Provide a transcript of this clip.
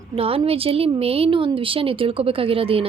ನಾನ್ ವೆಜ್ಜಲ್ಲಿ ಮೇಯ್ನ್ ಒಂದು ವಿಷಯ ನೀವು ತಿಳ್ಕೊಬೇಕಾಗಿರೋದು.